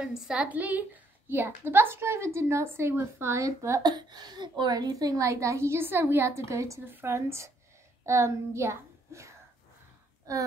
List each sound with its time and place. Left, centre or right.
0.0 s a woman's voice: centre; by 3.8 s right
3.8 s a woman's voice: right